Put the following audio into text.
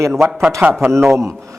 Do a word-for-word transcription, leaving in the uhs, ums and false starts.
รียนวัดพระธาตุพนม